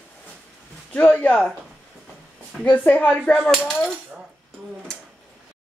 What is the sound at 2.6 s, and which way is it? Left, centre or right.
Speech, centre.